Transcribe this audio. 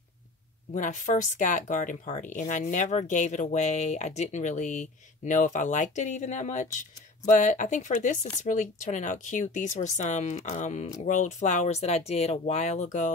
when I first got Garden Party, and I never gave it away. I didn't really know if I liked it even that much. But I think for this, it's really turning out cute. These were some rolled flowers that I did a while ago.